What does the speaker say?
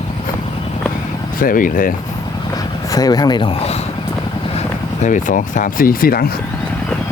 ใส่ไปอีกเลย ใส่ไปทางไหนหนอ ใส่ไปสองสามสี่สี่หลัง